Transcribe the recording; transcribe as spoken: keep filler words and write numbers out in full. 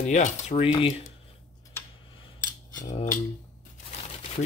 Yeah, three, um, three.